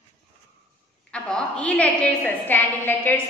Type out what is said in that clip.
അപ്പോൾ ഈ letters, standing letters.